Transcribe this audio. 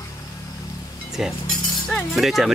แซ่บ มาเด้อจ้า มา